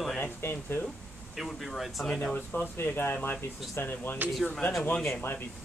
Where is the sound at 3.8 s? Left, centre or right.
Left.